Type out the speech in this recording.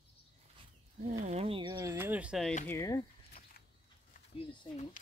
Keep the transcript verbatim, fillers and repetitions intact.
Yeah, let me go to the other side here. Do the same.